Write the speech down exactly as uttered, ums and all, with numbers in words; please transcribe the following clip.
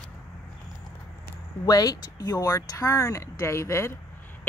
Wait your turn, David.